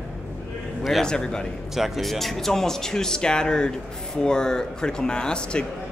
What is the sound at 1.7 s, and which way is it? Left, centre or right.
Speech, centre.